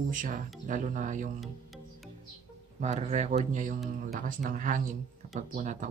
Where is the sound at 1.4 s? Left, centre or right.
Centre.